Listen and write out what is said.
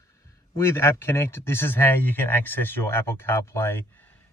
With AppConnect, this is how you can access your Apple CarPlay.